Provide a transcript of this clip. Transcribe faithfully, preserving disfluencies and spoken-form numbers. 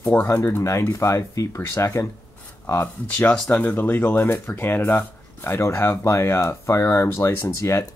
four hundred ninety-five feet per second, uh, just under the legal limit for Canada. I don't have my uh, firearms license yet.